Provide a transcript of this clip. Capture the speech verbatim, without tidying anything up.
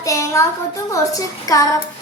തേങ്ങാക്കൊത്തും കുറച്ച് കറ.